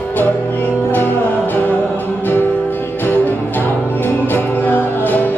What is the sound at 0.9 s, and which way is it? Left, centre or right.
Music, left.